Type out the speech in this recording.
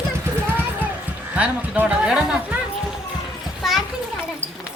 నాయనమ్మ కింద పడ్డది. ఏడమ్మా?